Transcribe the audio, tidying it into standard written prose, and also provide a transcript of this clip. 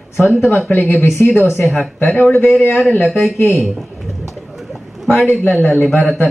ಸ್ವಂತ ಮಕ್ಕಳಿಗೆ ಬಿಸಿ ದೋಸೆ ಹಾಕ್ತಾರೆ. ಅವಳು ಬೇರೆ ಯಾರಲ್ಲ, ಕೈಕೇಯಿ ಮಾಡಿದ್ಲಲ್ಲ ಅಲ್ಲಿ ಭರತ.